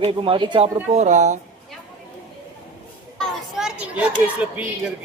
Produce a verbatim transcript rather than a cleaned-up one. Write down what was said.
இப்போ மறுபடியும் சாப்பிட போறா. ஏபிஎஸ்ல பி இங்க இருக்கு.